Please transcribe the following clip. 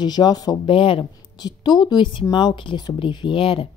De Jó souberam de todo esse mal que lhe sobreviera,